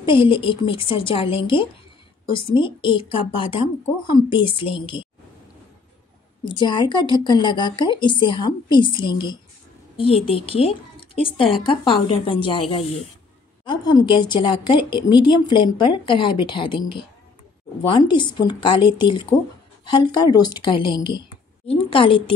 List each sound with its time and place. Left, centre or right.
0.0 s a woman's voice: left
6.4 s a woman's voice: centre
17.8 s a woman's voice: centre